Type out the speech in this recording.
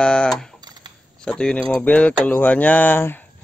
Satu unit mobil keluhannya.